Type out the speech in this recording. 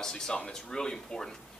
Obviously something that's really important.